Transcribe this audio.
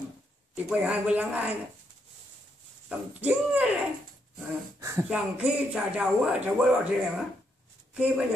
ที่ไปหาบนหลังไอ้นะ ทำจริงเลย อย่างขี้ชาหัวรอดที่ไหนวะ ขี้มัน